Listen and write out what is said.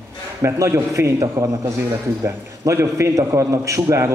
Mert nagyobb fényt akarnak az életükbe. Nagyobb fényt akarnak sugározni.